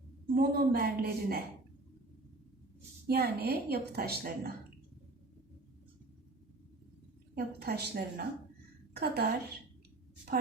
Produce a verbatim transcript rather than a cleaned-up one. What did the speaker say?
Monomerlerine, yani yapı taşlarına, yapı taşlarına kadar.